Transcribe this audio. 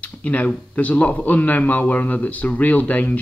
You know, there's a lot of unknown malware on there that's a real danger.